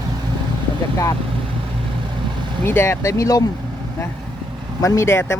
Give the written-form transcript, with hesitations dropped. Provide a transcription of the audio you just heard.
บรรยากาศ มีแดดแต่มีลมนะ มันมีแดดแต่